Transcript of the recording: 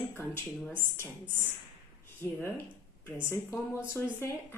Continuous tense. Here, present form also is there.